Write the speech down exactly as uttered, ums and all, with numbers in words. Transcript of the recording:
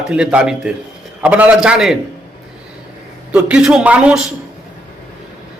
বাতিলের দাবিতে। আপনারা জানেন তো, কিছু মানুষ।